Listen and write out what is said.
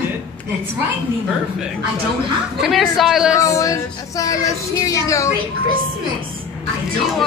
That's right, Nemo. Perfect. I don't have Come here, Silas. Silas, here you go. Celebrate Christmas. I don't.